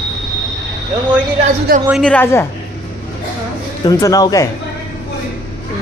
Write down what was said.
मोहिनी राजू का मोहिनी राजा? तुमचं नाव काय?